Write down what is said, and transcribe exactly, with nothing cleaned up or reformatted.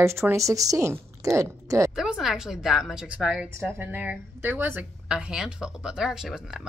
twenty sixteen. Good, good. There wasn't actually that much expired stuff in there. There was a, a handful, but there actually wasn't that much.